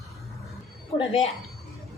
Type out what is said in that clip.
கூடவே.